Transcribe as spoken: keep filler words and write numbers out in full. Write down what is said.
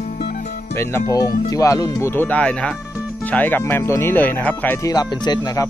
เป็นลำโพงที่ว่ารุ่นบลูทูธได้นะฮะใช้กับแมมตัวนี้เลยนะครับ ใครที่รับเป็นเซตนะครับ